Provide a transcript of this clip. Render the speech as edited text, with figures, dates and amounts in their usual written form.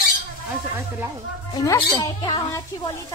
A este lado. ¿En este? Es que a una chibolita.